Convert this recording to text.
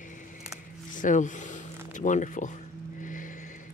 So it's wonderful.